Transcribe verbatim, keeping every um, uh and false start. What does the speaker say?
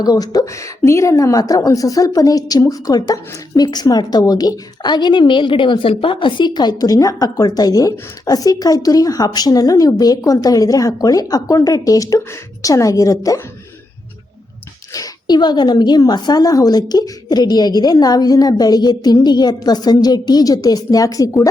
ಆಗುವಷ್ಟು ನೀರನ್ನು ಮಾತ್ರ ಒಂದು ಸ್ವಲ್ಪನೇ ಚಿಮುಕ್ಸ್ಕೊಳ್ತಾ ಮಿಕ್ಸ್ ಮಾಡ್ತಾ ಹೋಗಿ. ಹಾಗೆಯೇ ಮೇಲ್ಗಡೆ ಒಂದು ಸ್ವಲ್ಪ ಹಸಿ ಕಾಯಿ ತುರಿನ ಹಾಕ್ಕೊಳ್ತಾ ಇದ್ದೀನಿ. ಹಸಿ ಕಾಯಿ ತುರಿ ಆಪ್ಷನಲ್ಲು, ನೀವು ಬೇಕು ಅಂತ ಹೇಳಿದರೆ ಹಾಕ್ಕೊಳ್ಳಿ. ಹಾಕ್ಕೊಂಡ್ರೆ ಟೇಸ್ಟು ಚೆನ್ನಾಗಿರುತ್ತೆ. ಇವಾಗ ನಮಗೆ ಮಸಾಲ ಅವಲಕ್ಕಿ ರೆಡಿಯಾಗಿದೆ. ನಾವು ಇದನ್ನು ಬೆಳಿಗ್ಗೆ ತಿಂಡಿಗೆ ಅಥವಾ ಸಂಜೆ ಟೀ ಜೊತೆ ಸ್ನ್ಯಾಕ್ಸಿಗೆ ಕೂಡ.